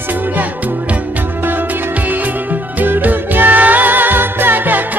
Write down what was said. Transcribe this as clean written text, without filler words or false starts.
Sudah urang nang mamilih, juduhnya kada.